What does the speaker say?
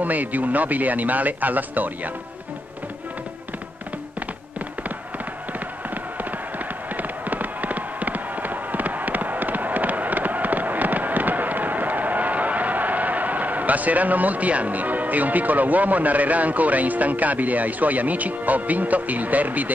Nome di un nobile animale alla storia. Passeranno molti anni e un piccolo uomo narrerà ancora instancabile ai suoi amici: ho vinto il derby.